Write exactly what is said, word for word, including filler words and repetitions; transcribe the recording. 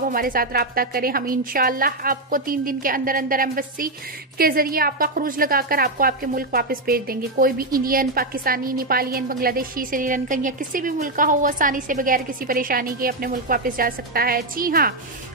हमारे साथ राब्ता करें। हम इंशाअल्लाह आपको तीन दिन के अंदर अंदर एम्बेसी के ज़रिए आपका खरूज लगाकर आपको आपके मुल्क वापस भेज देंगे। कोई भी इंडियन, पाकिस्तानी, नेपालियन, बांग्लादेशी, श्रीलंकन या किसी भी मुल्क का हो, वो आसानी से बगैर किसी परेशानी के अपने मुल्क वापस जा सकता है। जी हाँ।